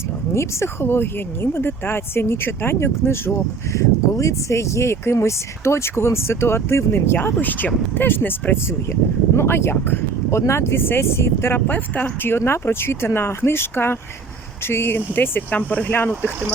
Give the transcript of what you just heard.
Ні психологія, ні медитація, ні читання книжок, коли це є якимось точковим ситуативним явищем, теж не спрацює. Ну а як? Одна-дві сесії терапевта, чи одна прочитана книжка, чи 10 там переглянутих.